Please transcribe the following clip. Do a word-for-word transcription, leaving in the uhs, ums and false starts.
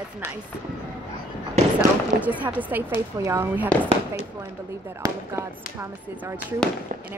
That's nice. So we just have to stay faithful, y'all. We have to stay faithful and believe that all of God's promises are true and